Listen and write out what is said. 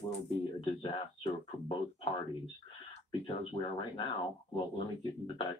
Will be a disaster for both parties because we are right now, well, let me get back.